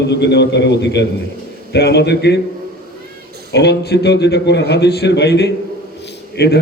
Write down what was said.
নেওয়ার কারো অধিকার নেই। তাই আমাদেরকে অবাঞ্ছিত যেটা কোরআন হাদিসের বাইরে এ।